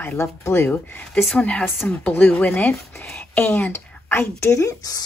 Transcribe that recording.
I love blue. This one has some blue in it, and I didn't